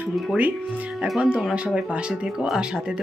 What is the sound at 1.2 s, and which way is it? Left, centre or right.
Speech, centre.